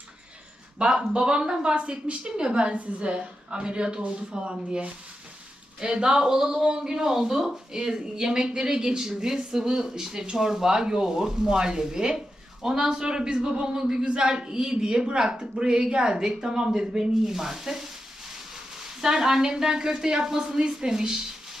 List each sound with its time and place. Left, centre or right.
0.8 s a woman's voice: centre